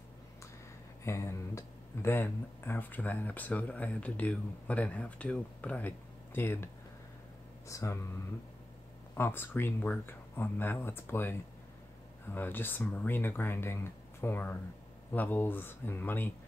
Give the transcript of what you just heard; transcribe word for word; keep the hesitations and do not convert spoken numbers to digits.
And then after that episode, I had to do, well, I didn't have to, but I did some off-screen work on that Let's Play. Uh, just some arena grinding for levels and money.